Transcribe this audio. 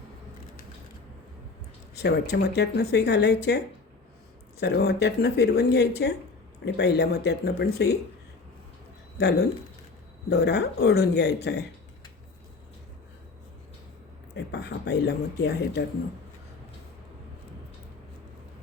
शेवटच्या मोत्यातनं सुई घालायची, सर्व मोत्यातनं फिरवून घ्यायचे आणि पहिल्या मोत्यातनं पण सुई घालून दोरा ओढून घ्यायचा आहे. हे पहा, पहिला मोती आहे त्यातनं.